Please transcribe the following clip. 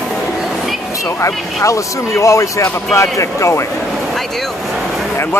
So I'll assume you always have a project going. I do. And what